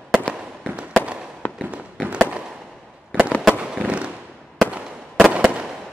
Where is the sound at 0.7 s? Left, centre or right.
Right.